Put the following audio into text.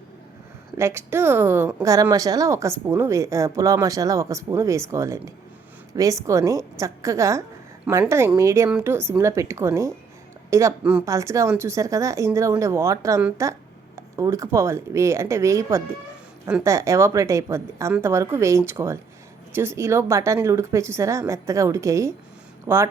Next garam masala ఒక spoon, pulao masala ఒక spoon వేసుకోవాలండి. వేసుకొని చక్కగా మంటని మీడియం టు సిమ్లో పెట్టుకొని, ఇలా పలచగా ఉంది చూసారు కదా, ఇందులో ఉండే వాటర్ అంతా ఉడికిపోవాలి. అంటే వేగిపోద్ది, అంత ఎవాపరేట్ అయిపోద్ది, అంతవరకు వేయించుకోవాలి. చూసి ఈలోపు బఠానీలు ఉడికిపోయి చూసారా, మెత్తగా ఉడికాయి. వాటర్.